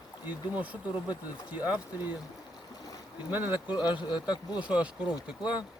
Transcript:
І думав, що то робити в тій Австрії. Від мене так було, що аж кров текла.